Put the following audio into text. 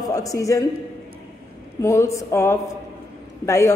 Oxygen, moles of dioxygen.